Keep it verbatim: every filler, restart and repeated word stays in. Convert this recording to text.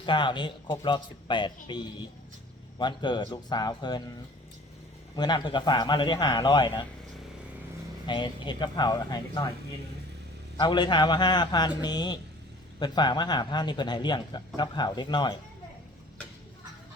เก้านี้ครบรอบ สิบแปด ปี วันเกิดลูกสาวเพิ่น มื้อนั้นเพิ่นก็ฝากมาเลยได้ห้าร้อยนะ ให้เห็ดกับข้าวให้เล็กน้อยกิน เอาเลยถามว่าห้าพันนี้เพิ่นฝากมาหาพันนี่เพิ่นให้เลี้ยงกับข้าวเล็กน้อย